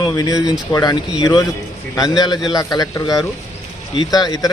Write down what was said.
వినియోగించుకోవడానికి ఈరోజు నంద్యాల జిల్లా కలెక్టర్ గారు ఇతర